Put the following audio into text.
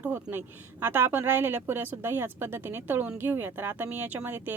होत नाही. आता आपण राहिलेल्या पुऱ्यासुद्धा ह्याच पद्धतीने तळून घेऊया. तर आता मी याच्यामध्ये तेल